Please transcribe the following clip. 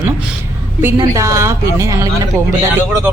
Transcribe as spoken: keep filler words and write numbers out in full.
പിന്നെന്താ, പിന്നെ ഞങ്ങളിങ്ങനെ പോകുമ്പോൾ.